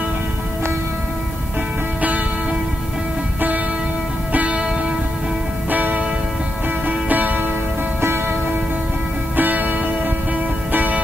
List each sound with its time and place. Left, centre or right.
4.3 s music: right
5.7 s church bell: right
7.1 s music: right
9.4 s music: right